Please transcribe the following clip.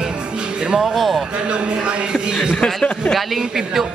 Tignan mo ako. Galing 50,